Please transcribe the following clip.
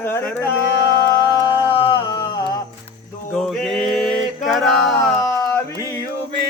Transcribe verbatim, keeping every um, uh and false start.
करता दोघे करावी उभी.